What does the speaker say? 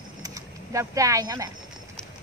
Rau trai hả mẹ?